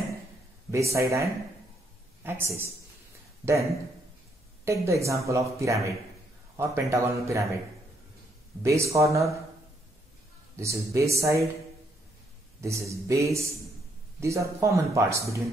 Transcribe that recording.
Base side and axis. Then take the example of pyramid or pentagonal pyramid. Base corner, this is base side, this is base. These are common parts between.